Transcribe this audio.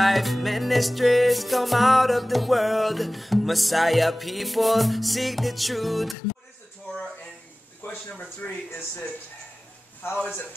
Ministries come out of the world. Messiah people seek the truth. What is the Torah? And the question number 3 is that how is it